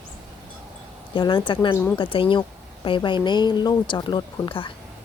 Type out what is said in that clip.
เดี๋ยวหลังจากนั้นมุมก็จะยกไปไว้ในโรงจอดรถพู้นค่ะ